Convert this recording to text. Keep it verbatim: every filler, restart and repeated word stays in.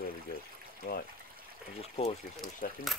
Really good. Right, I'll just pause this for a second.